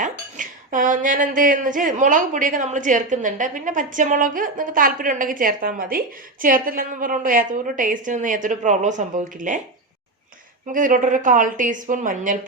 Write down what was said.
ഞാൻ എന്ത് ചെയ്യുന്നത് വെച്ചാൽ മുളക് പൊടിയൊക്കെ നമ്മൾ ചേർക്കുന്നുണ്ട്. പിന്നെ പച്ചമുളക് നിങ്ങൾക്ക് താല്പര്യം ഉണ്ടെങ്കിൽ ചേർത്താൽ മതി. ചേർത്തില്ലെന്ന് പറഞ്ഞുകൊണ്ട് യാതൊരു ടേസ്റ്റിനൊന്നും യാതൊരു പ്രോബ്ലവും സംഭവിക്കില്ലേ. നമുക്ക് ഇതിലോട്ടൊരു 1/4 ടീസ്പൂൺ മഞ്ഞൾ.